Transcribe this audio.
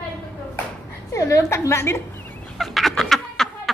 Sino lang tagna din.